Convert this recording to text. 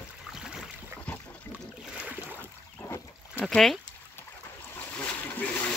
Okay.